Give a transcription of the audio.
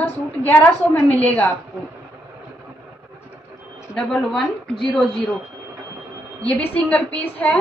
Suit 1100 में मिलेगा आपको, 1100। ये भी सिंगल पीस है।